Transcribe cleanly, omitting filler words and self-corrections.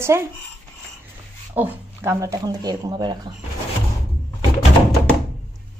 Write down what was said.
ও গামলাটা এখন থেকে এরকমভাবে রাখা।